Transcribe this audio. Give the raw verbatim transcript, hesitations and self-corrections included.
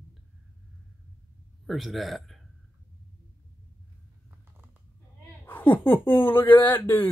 Where's it at? Look at that dude.